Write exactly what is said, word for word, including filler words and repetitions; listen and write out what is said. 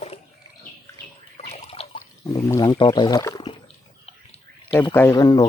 ดูมือหลังต่อไปครับ ใกล้บุไกลเป็นโล